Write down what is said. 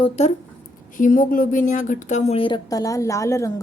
तर हिमोग्लोबिन या घटकामुळे रक्ताला लाल रंग.